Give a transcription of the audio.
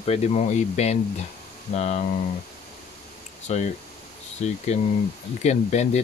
Pwede mong i-bend ng so you can bend it.